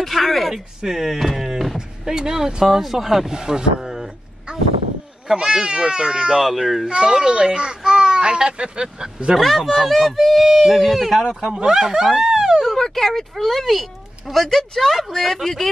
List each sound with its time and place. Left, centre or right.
0.0 s speech: centre
0.8 s speech: centre
1.5 s a sound: centre
2.1 s speech: centre
3.3 s speech: centre
5.3 s a child's voice: centre
6.4 s speech: centre
6.9 s a child's voice: right
9.4 s speech: centre
12.6 s speech: centre